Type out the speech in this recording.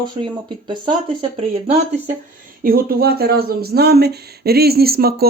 Запрошуємо підписатися, приєднатися і готувати разом з нами різні смаколики.